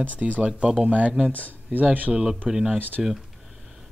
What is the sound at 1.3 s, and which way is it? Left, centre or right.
Speech, left.